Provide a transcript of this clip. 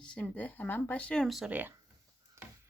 Şimdi hemen başlıyorum soruya.